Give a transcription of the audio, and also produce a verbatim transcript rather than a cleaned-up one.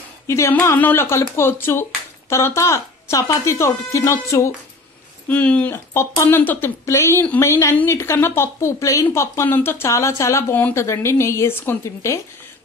ఇదేమో అన్నంలో కలుపుకోవచ్చు, తర్వాత చపాతీతో తినొచ్చు, పప్పు అన్నంతో ప్లెయిన్ మెయిన్ అన్నిటికన్నా పప్పు ప్లెయిన్ పప్పు అన్నంతో చాలా చాలా బాగుంటుందండి నెయ్యి వేసుకొని తింటే.